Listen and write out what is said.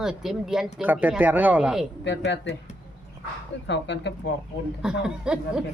อเต็มเดือนเต็ม ก็ 88 คือเก่าล่ะ 88 ติ คือเข้ากันกับปอกปูน